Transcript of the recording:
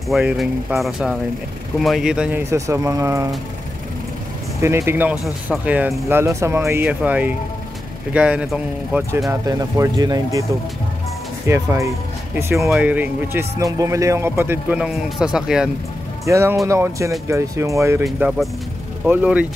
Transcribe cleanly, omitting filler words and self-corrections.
Wiring para sa akin. Kung makikita nyo, isa sa mga tinitignan ko sa sasakyan, lalo sa mga EFI, kagaya nitong kotse natin na 4G92 EFI, is yung wiring, which is nung bumili yung kapatid ko ng sasakyan, yan ang una kong chinek guys, yung wiring dapat all original.